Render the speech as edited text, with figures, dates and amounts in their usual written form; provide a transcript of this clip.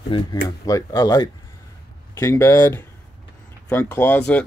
Hey, hang on, light, light. King bed, front closet.